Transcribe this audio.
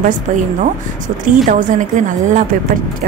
Members போயிருந்தோம். So 3000க்கு நல்லா pepper.